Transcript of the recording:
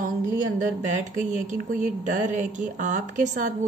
Strongly अंदर बैठ गई है कि इनको ये डर है कि आपके साथ वो।